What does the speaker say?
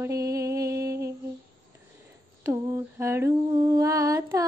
तू हळू आता.